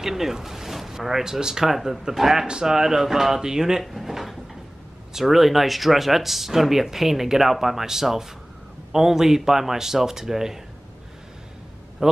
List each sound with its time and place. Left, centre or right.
0.0 s speech: centre
3.8 s drawer open or close: centre
5.2 s speech: centre
12.0 s speech: centre